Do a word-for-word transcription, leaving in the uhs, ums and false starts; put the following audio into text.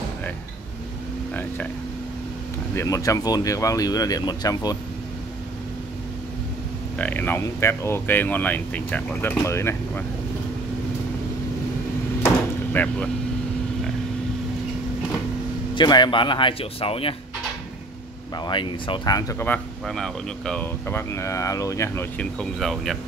Đây. Đây, chạy điện một trăm vôn thì các bác lưu ý là điện một trăm vôn. Chạy nóng, test ok ngon lành, tình trạng còn rất mới này các bác. Cực đẹp luôn. Đấy. Chiếc này em bán là hai triệu sáu nhé. Bảo hành sáu tháng cho các bác. Bác nào có nhu cầu các bác alo nhé. Nồi chiên không dầu Nhật.